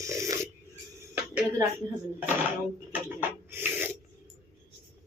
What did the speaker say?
এটাতে রাখতে হবে না, রং কেটে যাবে।